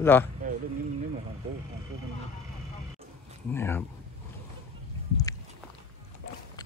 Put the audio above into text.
เหรอ เออรุ่นนี้มันไม่เหมือนของกูของกูมัน นี่ครับ